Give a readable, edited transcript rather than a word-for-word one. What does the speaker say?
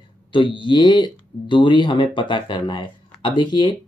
तो ये दूरी हमें पता करना है। अब देखिए।